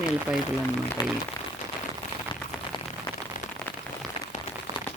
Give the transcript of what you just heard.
నీళ్ళ పైపులు అనమాట ఇవి.